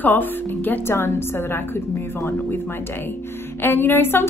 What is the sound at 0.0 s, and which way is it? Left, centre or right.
Speech, left.